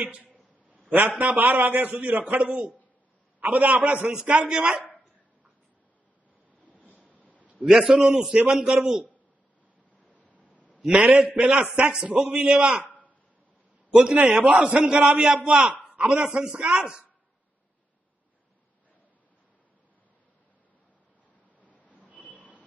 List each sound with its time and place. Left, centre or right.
0.0 s a sound: right
1.0 s a man's voice: right
4.1 s a man's voice: right
7.0 s a sound: left
7.6 s a man's voice: centre
10.9 s a man's voice: right
12.4 s a man's voice: right
13.9 s a man's voice: right
14.3 s a man's voice: right
15.0 s a man's voice: right
21.5 s a sound: left